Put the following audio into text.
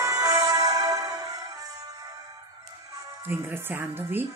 Ringraziandovi.